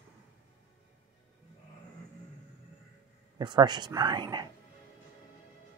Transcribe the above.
Your fresh is mine.